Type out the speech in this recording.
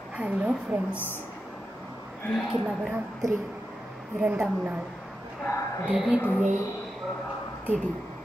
Hello friends, இன்னைக்கு நவராத்திரி இரண்டாம் நாள், திவிதியை திதி.